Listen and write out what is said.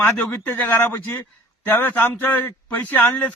महादेव गित्तेच्या घरापाशी, त्यावेळेस आमचे पैसे आणलेच.